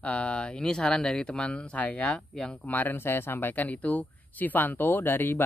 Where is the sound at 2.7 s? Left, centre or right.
Left.